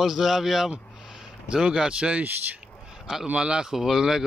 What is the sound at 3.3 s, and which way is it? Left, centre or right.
Speech, right.